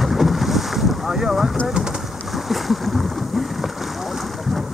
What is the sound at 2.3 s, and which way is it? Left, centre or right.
Boat, centre.